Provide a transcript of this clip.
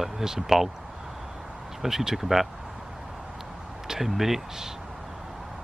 There's the bowl. It supposed took about 10 minutes.